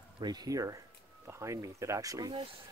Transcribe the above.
Right here behind me that actually